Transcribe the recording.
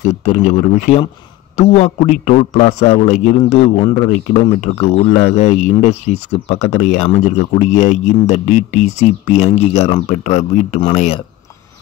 தெரிஞ்ச ஒரு விஷயம். தூவாக்குடி டோல் பிளாசாவில் இருந்து 1.5 கிலோமீட்டருக்கு உள்ளாக இண்டஸ்ட்ரீஸ்க்கு பக்கத்திலேயே அமைஞ்சிருக்கக்கூடிய இந்த DTCP அங்கீகாரம் பெற்ற வீட்டு மனையை.